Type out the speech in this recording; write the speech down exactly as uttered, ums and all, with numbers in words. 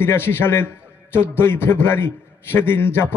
তিরাশি সালের চোদ্দই ফেব্রুয়ারি সেদিন জাপান।